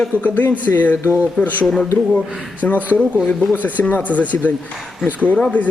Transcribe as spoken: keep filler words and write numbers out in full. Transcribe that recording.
Початку каденції до першого нуль другого сімнадцятого року відбулося сімнадцять засідань міської ради.